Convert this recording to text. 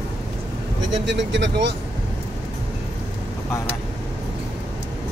Ganyan din ang ginagawa. Papara.